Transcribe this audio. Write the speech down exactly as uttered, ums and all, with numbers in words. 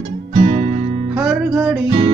हर घड़ी।